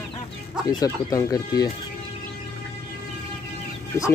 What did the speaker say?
ये सबको तंग करती है। इसने।